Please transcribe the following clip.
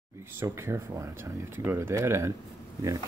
Be so careful on it, you have to go to that end. You're going to